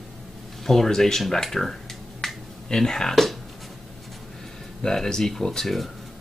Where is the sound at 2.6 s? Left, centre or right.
Centre.